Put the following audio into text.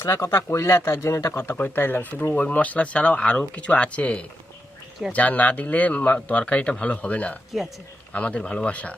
মশলার কথা কইলা, তার জন্য একটা কথা কইতে এলাম। শুধু ওই মশলা ছাড়াও আরো কিছু আছে যা না দিলে তরকারিটা ভালো হবে না। কি আছে? আমাদের ভালোবাসা।